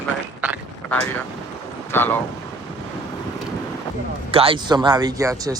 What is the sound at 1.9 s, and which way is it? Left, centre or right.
Speech, centre.